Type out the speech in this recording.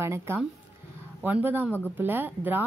வணக்கம். 9ஆம் வகுப்பில்.